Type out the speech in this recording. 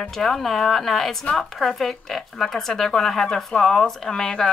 Gel now. Now, it's not perfect. Like I said, they're going to have their flaws. I mean, I got